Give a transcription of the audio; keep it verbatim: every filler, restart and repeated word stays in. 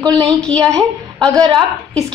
नहीं किया है। अगर आप इसके।